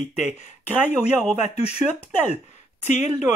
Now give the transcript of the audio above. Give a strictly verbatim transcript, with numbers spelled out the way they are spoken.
Lite grejer jag har varit och köpt nu till då.